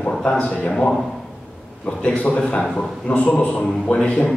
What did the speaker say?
Importancia y amor. Los textos de Frankfurt no solo son un buen ejemplo.